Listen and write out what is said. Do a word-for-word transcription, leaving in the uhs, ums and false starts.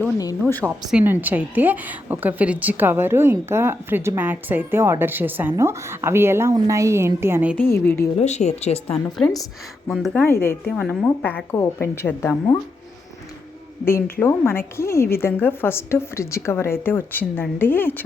నేను షాప్సీ నుంచి అయితే ఒక ఫ్రిడ్జ్ కవరు ఇంకా ఫ్రిడ్జ్ మ్యాట్స్ అయితే ఆర్డర్ చేశాను. అవి ఎలా ఉన్నాయి ఏంటి అనేది ఈ వీడియోలో షేర్ చేస్తాను ఫ్రెండ్స్. ముందుగా ఇదైతే మనము ప్యాక్ ఓపెన్ చేద్దాము. దీంట్లో మనకి ఈ విధంగా first fridge cover అయితే వచ్చిందండి.